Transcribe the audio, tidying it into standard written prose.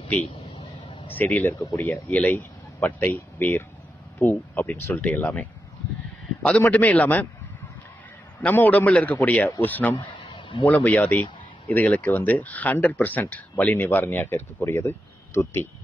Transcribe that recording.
துத்தி செடியில் இருக்கக்கூடிய இலை, பட்டை, வேர், பூ அப்படின்னு சொல்லிட்டு எல்லாமே. அது மட்டுமே இல்லாமல் நம்ம உடம்புல இருக்கக்கூடிய உஷ்ணம், மூலம் வியாதி இதுகளுக்கு வந்து 100% வலி நிவாரணியாக இருக்கக்கூடியது துத்தி.